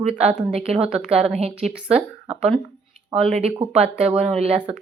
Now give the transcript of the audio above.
आतून देखील होतात, कारण हे चिप्स आपण ऑलरेडी खूप पातळ बनवलेले असतात.